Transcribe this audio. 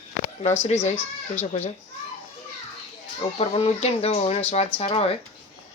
લસરી જઈશ, જોઈ શકો છો. ઉપર પણ મૂકીએ ને તો એનો સ્વાદ સારો આવે.